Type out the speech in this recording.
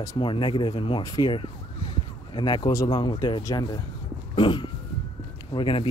More negative and more fear. And that goes along with their agenda. We're going to be